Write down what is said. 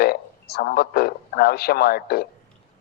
സമ്പത്ത് അനാവശ്യമായിട്ട്.